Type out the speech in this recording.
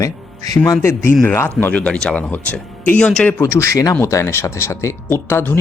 সীমান্তে দিন রাত নজরদারি চালানো হচ্ছে। এই অঞ্চলে প্রচুর সেনা মোতায়েনের সাথে সাথে অত্যাধুনিক।